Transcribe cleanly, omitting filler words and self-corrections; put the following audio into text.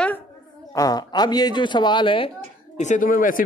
हाँ, अब ये जो सवाल है इसे तुम्हें वैसे।